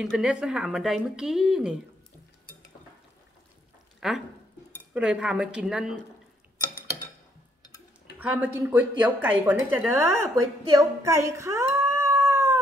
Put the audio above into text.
อินเทอร์เน็ตสหมาได้เมื่อกี้นี่ อะ ก็เลยพามากินนั่น พามากินก๋วยเตี๋ยวไก่ก่อนนะจ๊ะเด้อก๋วยเตี๋ยวไก่ค่ะ